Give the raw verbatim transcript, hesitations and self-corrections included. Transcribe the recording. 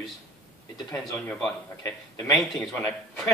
It depends on your body, okay? The main thing is when I press